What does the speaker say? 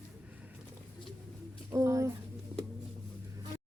O.